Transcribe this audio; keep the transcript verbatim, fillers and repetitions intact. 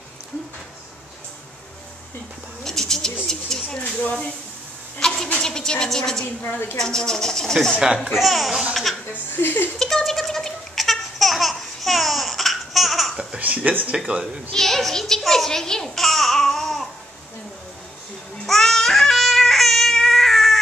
She's gonna grow up and wanna be in front of the camera all the time. Exactly. Tickle, tickle, tickle, tickle. She is ticklish, isn't she? Yeah, she's ticklish right here.